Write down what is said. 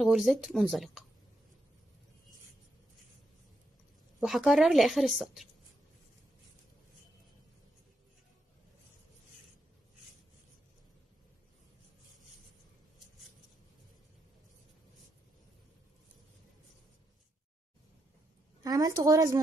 غرزة منزلقة، وهكرر لآخر السطر. عملت غرز.